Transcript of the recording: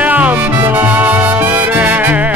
Amore.